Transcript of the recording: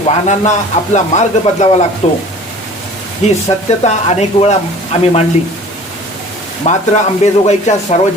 वाहनांना आपला मार्ग बदलावा लागतो. ही सत्यता अनेक वेळा आम्ही मांडली. मात्र अंबेजोगाईच्या सार्वजनिक.